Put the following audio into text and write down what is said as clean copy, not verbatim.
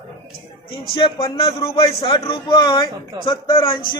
350 रुपये, 60 रुपये, 70, 80.